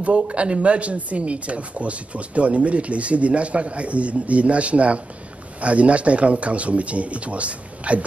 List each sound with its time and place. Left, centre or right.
0.0 s speech: right